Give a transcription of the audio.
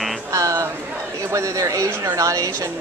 Whether they're Asian or not Asian.